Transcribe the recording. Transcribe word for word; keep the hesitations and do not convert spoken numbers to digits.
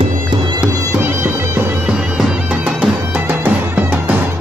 (no speech)